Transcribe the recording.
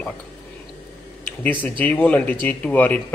This J1 and J2 are in